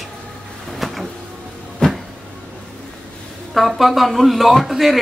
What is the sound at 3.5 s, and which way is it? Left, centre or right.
Speech, centre.